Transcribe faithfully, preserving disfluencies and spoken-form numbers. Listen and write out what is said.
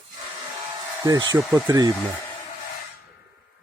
Те, що потрібно.